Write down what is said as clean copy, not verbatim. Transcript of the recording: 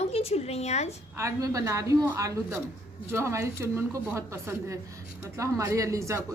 क्यों छिल रही हैं आज? आज मैं बना रही हूँ आलू दम, जो हमारी चुनमुन को बहुत पसंद है, मतलब हमारी अलीज़ा को।